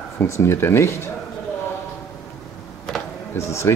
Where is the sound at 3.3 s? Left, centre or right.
Left.